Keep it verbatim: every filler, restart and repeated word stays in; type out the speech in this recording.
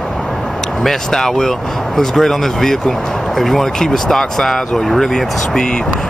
Mesh style wheel looks great on this vehicle. If you want to keep it stock size or you're really into speed.